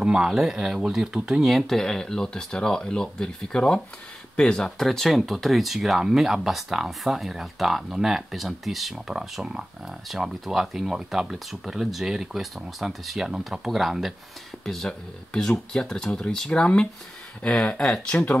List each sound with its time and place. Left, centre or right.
0.0 s speech: centre
1.4 s speech: centre; by 18.4 s left